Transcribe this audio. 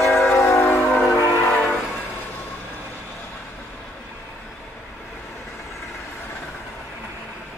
(no speech)